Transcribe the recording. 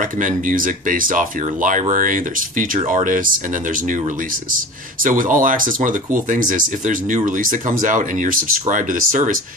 Recommend music based off your library, there's featured artists, and then there's new releases. So with All Access, one of the cool things is if there's new release that comes out and you're subscribed to the service,